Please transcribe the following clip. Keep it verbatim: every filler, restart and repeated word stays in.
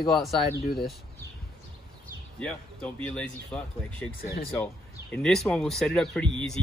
Go outside and do this. Yeah, don't be a lazy fuck, like Shig said. So in this one, we'll set it up pretty easy.